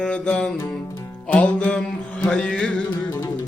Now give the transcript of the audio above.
Aldım hayır.